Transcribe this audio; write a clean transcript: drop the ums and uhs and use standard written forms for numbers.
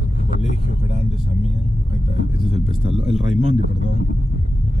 Colegios grandes también. Ahí está, este es el Raimondi, perdón.